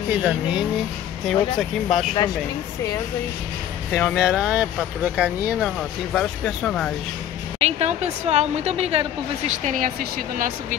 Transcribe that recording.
Aqui da Minnie, tem outros aqui embaixo das também. Princesas. Tem Homem-Aranha, Patrulha Canina, ó, tem vários personagens. Então, pessoal, muito obrigada por vocês terem assistido o nosso vídeo.